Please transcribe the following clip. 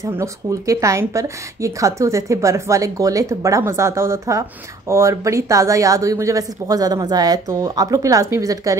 हम लोग स्कूल के टाइम पर ये खाते होते थे बर्फ़ वाले गोले, तो बड़ा मज़ा आता होता था और बड़ी ताज़ा याद हुई मुझे। वैसे बहुत ज़्यादा मज़ा आया, तो आप लोग भी लाजमी विज़िट करें।